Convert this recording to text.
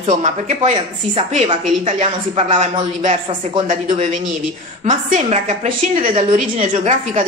Insomma, perché poi si sapeva che l'italiano si parlava in modo diverso a seconda di dove venivi, ma sembra che a prescindere dall'origine geografica.